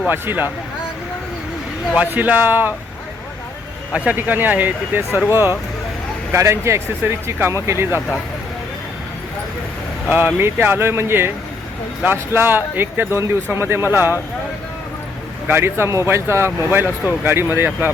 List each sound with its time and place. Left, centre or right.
0.1 s speech: right
2.0 s speech: centre
3.9 s speech: right
10.1 s speech: right
15.4 s speech: right